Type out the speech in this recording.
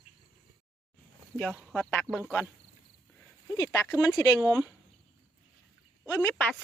เดี๋ยวขอตักเบิ่งก่อน มันสิตักคือมันสิได้งม อุ้ย มีปลา